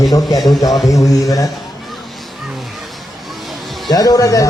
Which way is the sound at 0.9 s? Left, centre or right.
Left.